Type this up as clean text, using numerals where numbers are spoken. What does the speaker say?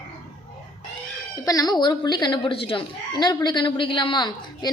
இப்போ நம்ம ஒரு புள்ளி கண்டுபிடிச்சிட்டோம். இன்னொரு புள்ளி கண்டுபிடிக்கலாமா?